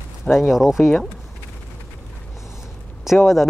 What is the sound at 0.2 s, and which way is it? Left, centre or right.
Speech, centre.